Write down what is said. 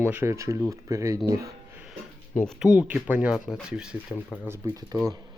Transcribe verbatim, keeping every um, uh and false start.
Сумасшедший люфт передніх. Ну, втулки, понятно, ці всі там порозбиті, то.